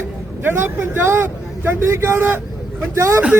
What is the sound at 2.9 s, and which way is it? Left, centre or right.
Speech, right.